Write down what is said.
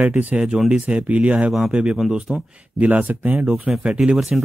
है, जॉन्डिस है, पीलिया है, वहां पे भी अपन दोस्तों दिला सकते हैं। डॉग्स में fatty liver syndrome.